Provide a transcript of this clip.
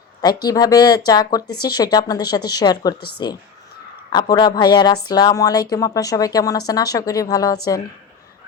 তাই কিভাবে চা করতেছি সেটা আপনাদের সাথে শেয়ার করতেছি। আপুরা, ভাইয়ার, আসসালামু আলাইকুম। আপনারা সবাই কেমন আছেন? আশা করি ভালো আছেন।